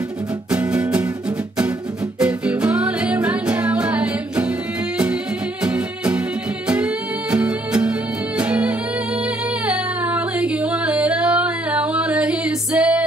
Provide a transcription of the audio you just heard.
If you want it right now, I am here. I think you want it all, and I wanna hear you say.